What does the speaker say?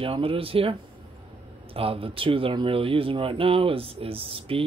Potentiometers here. The two that I'm really using right now is speed.